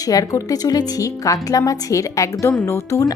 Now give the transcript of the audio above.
Share করতে চলেছি কাতলা মাছের একদম নতুন।